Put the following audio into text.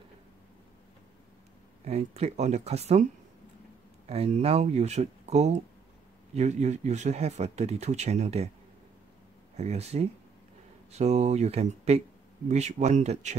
And click on the custom, and now you should go, you should have a 32 channel there. Have you see? So you can pick which one the channel.